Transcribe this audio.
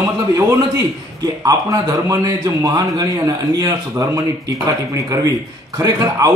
મતલબ એવો નથી કે આપણા ધર્મને જ મહાન ગણી અને અન્ય ધર્મની ટીકા ટિપ્પણી કરવી. ખરેખર આવું.